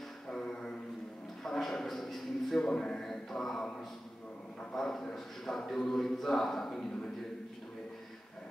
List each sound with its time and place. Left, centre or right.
0.3 s music: centre
1.4 s speech: centre
2.7 s a man's voice: left
3.0 s mantra: centre
4.7 s speech: centre